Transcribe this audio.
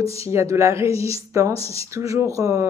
S'il y a de la résistance, c'est toujours.